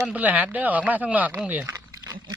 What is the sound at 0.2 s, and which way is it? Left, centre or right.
Speech, right.